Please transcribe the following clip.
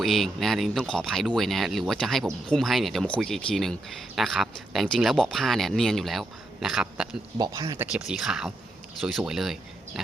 เองนะจริงๆต้องขออภัยด้วยนะหรือว่าจะให้ผมหุ้มให้เนี่ยเดี๋ยวมาคุยกันอีกทีหนึ่งนะครับแต่จริงๆแล้วเบาะผ้าเนี่ยเนียนอยู่แล้วนะครับแต่เบาะผ้าตะเข็บสีขาวสวยๆเลยนะ